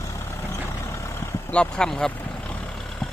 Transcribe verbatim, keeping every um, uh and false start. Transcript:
รอบค่ำครับ